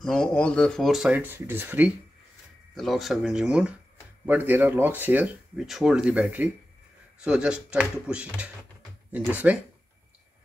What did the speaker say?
Now all the four sides it is free, the locks have been removed, but there are locks here which hold the battery. So just try to push it in this way.